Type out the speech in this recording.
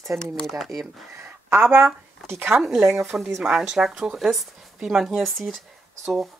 cm eben. Aber die Kantenlänge von diesem Einschlagtuch ist, wie man hier sieht, so